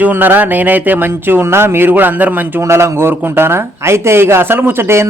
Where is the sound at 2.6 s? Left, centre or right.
Right.